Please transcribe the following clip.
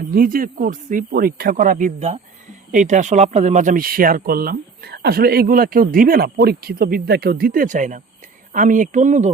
নিজে করছি পরীক্ষা করা বিদ্যা, এইটা আসলে আপনাদের মাঝে আমি শেয়ার করলাম। আসলে এইগুলা কেউ দিবে না, পরীক্ষিত বিদ্যা কেউ দিতে চায় না। আমি একটু অন্য।